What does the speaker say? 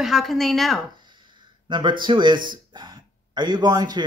How can they know? Number two is, are you going to